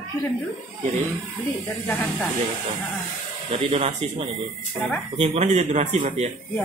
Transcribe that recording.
Kirim dulu. Kirim. Beli dari Jakarta. Dari Jakarta. Dari donasi semuanya, Bu? Kenapa? Penghimpunan jadi donasi berarti ya? Iya.